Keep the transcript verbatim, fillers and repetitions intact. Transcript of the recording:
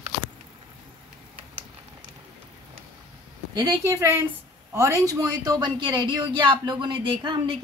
ये देखिए friends, orange mojito बनके रेडी हो गया। आप लोगों ने देखा हमने।